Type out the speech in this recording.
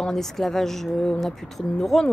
En esclavage, on n'a plus trop de neurones.